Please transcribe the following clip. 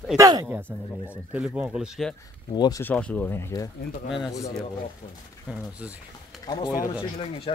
Barakasini bersin. Telefon qilishga вообще shoshilavering, aka. Endi mana sizga qo'y. Sizga. Ammo soni cheklangan.